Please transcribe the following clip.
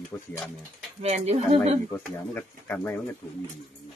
กว่าเสียแม่ แม่นอยู่ กันไว้ดีกว่าเสีย มันก็กันไว้มันก็ถูกอีหลี